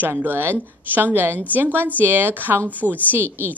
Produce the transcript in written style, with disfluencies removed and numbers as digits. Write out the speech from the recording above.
转轮、双人肩关节康复器一。